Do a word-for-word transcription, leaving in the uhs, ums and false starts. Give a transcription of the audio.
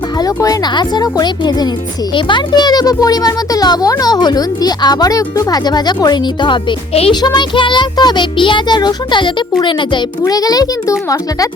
ভালো করে নাড়াচাড়া করে ভেজে নিচ্ছি। এবার দিয়ে দেবো পরিমাণ মতো লবণ ও হলুদ, দিয়ে আবারও একটু ভাজা ভাজা করে নিতে হবে। এই সময় খেয়াল রাখতে হবে পেঁয়াজ আর রসুনটা যাতে পুড়ে না যায়, পুড়ে গেলেই কিন্তু মশলাটা।